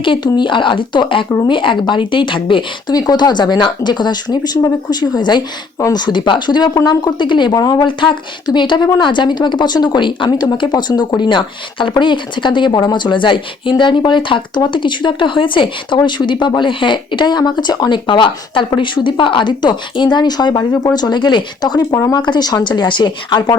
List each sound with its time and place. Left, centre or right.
0.0 s speech: left
2.9 s speech: left